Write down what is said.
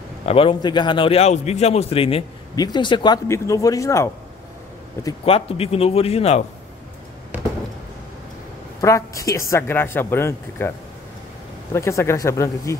Agora vamos ter que agarrar na orelha. Ah, os bicos já mostrei, né? Bico tem que ser 4 bicos novo original. Eu tenho 4 bicos novo original. Pra que essa graxa branca, cara? Pra que essa graxa branca aqui?